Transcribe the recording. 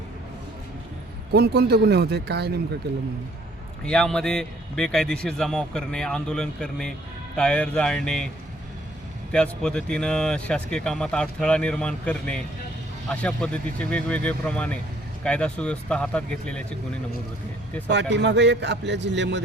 कोणकोणते गुन्हे होते, काय नेमकं केलं म्हणून? यामध्ये बेकायदेशीर जमाव करणे, आंदोलन करणे, टायर जाळणे, त्याच पद्धतीनं शासकीय कामात अडथळा निर्माण करणे, अशा पद्धतीचे वेगवेगळे प्रमाणे कायदा सुव्यवस्था हातात घेतलेल्याचे गुन्हे नमूद होते. ते पाठीमागं एक आपल्या जिल्ह्यामध्ये.